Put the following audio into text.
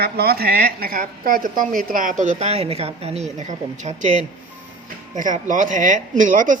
ครับล้อแท้นะครับก็จะต้องมีตราโตโยต้าเห็นไหมครับอันนี้นะครับผมชัดเจน นะครับล้อแท้ 100%